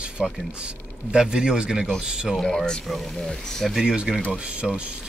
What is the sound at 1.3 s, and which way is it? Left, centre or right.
Speech, right.